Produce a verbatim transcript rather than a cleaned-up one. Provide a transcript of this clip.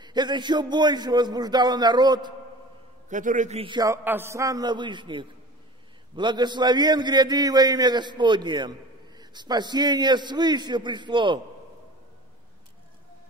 Это еще больше возбуждало народ, который кричал: «Осанна Вышних! Благословен гряды во имя Господне! Спасение свыше пришло!»